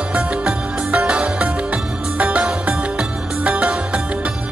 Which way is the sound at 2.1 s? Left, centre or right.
Right.